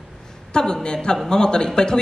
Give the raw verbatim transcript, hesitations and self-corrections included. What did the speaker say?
多分ね、多分守ったらいっぱい飛び。